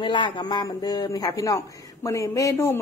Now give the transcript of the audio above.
เวลาก็มาเหมือนเดิมนี่ค่ะพี่น้อง มื้อนี้เมนู